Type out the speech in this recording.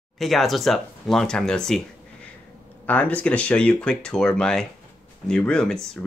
Hey guys, what's up? Long time no see. I'm just gonna show you a quick tour of my new room. It's